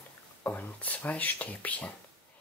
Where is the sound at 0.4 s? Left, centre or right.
Left.